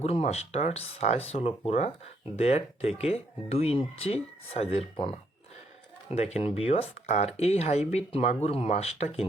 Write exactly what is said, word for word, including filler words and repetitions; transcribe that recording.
মাছটার সাইজ হলো পুরা দেড় থেকে দুই ইঞ্চি সাইজের পোনা। দেখেন ভিউয়ার্স, আর এই হাইব্রিড মাগুর মাছটা কিন্তু।